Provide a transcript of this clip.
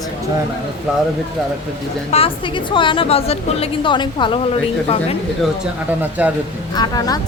6 আনা। ফ্লাওয়ারের ভিতরে আরেকটা ডিজাইন। 5 থেকে 6 আনা বাজেট করলে কিন্তু অনেক ভালো ভালো রিং পাবেন। এটা হচ্ছে 8 আনা 4 রতি। 8 আনা।